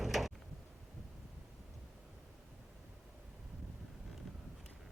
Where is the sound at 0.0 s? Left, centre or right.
Centre.